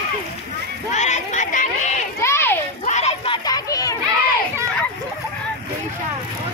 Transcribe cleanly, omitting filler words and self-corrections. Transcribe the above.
Bharat Mata key Jai! Bharat Mata key Jai!